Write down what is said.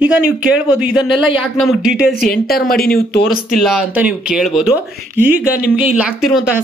ಈಗ ನೀವು ಕೇಳ್ಬೋದು, ಇದನ್ನೆಲ್ಲ ಯಾಕೆ ನಮಗೆ ಡೀಟೇಲ್ಸ್ ಎಂಟರ್ ಮಾಡಿ ನೀವು ತೋರಿಸ್ತಿಲ್ಲ ಅಂತ ನೀವು ಕೇಳ್ಬೋದು. ಈಗ ನಿಮಗೆ ಇಲ್ಲಿ ಆಗ್ತಿರುವಂತಹ